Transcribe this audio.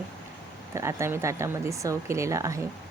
तर आता मी ताटामध्ये सर्व केलेला आहे.